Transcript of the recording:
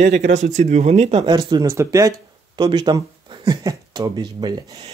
Якраз оці двигуни, там R195, тобі ж там, тобі ж, бля.